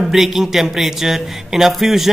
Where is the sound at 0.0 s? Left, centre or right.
Centre.